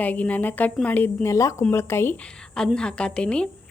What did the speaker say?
ನಾನು ಕಟ್ ಮಾಡಿದ್ನೆಲ್ಲ ಕುಂಬಳಕಾಯಿ, ಅದನ್ನ ಹಾಕಾತೇನಿ.